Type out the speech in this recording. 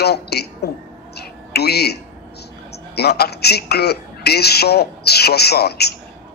Et où? Toye na article 260.